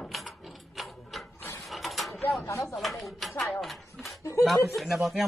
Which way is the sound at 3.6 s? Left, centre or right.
Centre.